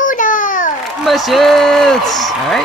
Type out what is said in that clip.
Rainbow shoots! All right.